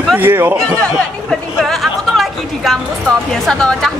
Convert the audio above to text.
Iya, yo. Enggak, tiba-tiba aku tuh lagi di kampus toh, biasa toh cah.